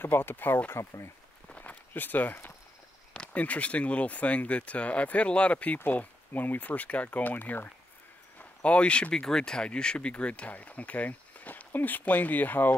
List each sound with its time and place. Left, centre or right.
0.0 s speech: left
0.7 s speech: left
1.5 s walk: left
3.1 s speech: left
5.9 s speech: left
8.4 s speech: centre